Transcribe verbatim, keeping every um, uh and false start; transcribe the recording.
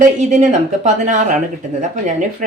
ഇതിന് നമുക്ക് പതിനാറാണ് കിട്ടുന്നത്. അപ്പോൾ ഞാൻ.